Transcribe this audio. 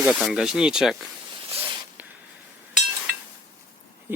Tam gaźniczek.